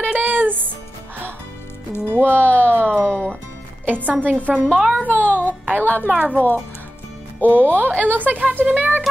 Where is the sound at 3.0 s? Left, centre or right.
Left.